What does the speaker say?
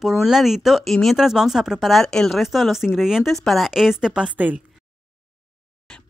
Por un ladito y mientras vamos a preparar el resto de los ingredientes para este pastel.